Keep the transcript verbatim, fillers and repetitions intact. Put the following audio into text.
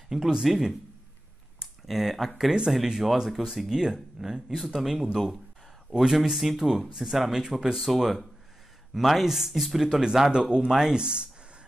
Inclusive, é, a crença religiosa que eu seguia, né, isso também mudou. Hoje eu me sinto, sinceramente, uma pessoa mais espiritualizada ou mais